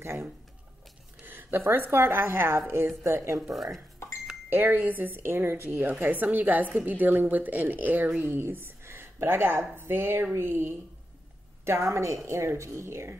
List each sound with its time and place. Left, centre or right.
0.0 s speech: right
1.2 s a sound: right
1.6 s speech: right
4.5 s a woman's voice: right
11.6 s a woman's voice: right